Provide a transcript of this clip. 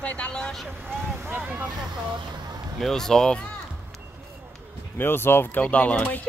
Vai da lancha. Meus ovos. Meus ovos que é o da lancha.